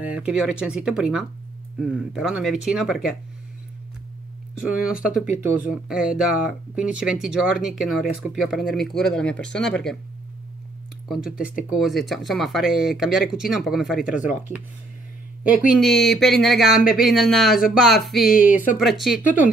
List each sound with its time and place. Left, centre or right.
0.0 s speech: centre
4.6 s speech: centre
5.1 s speech: left
5.7 s speech: centre
11.1 s speech: centre
15.8 s speech: centre
18.2 s speech: left
18.8 s speech: centre
19.2 s speech: left